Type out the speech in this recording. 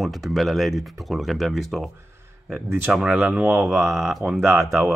Molto più bella lei di tutto quello che abbiamo visto, diciamo, nella nuova ondata.